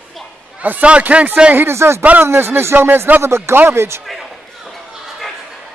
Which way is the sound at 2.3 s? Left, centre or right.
Right.